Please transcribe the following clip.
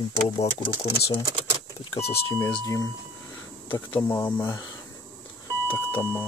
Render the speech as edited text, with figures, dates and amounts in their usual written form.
Palubáku dokonce. Teďka co s tím jezdím, tak tam máme.